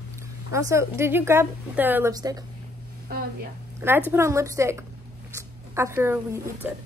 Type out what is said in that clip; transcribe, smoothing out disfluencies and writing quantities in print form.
Also, did you grab the lipstick? Oh, yeah. And I had to put on lipstick after we did.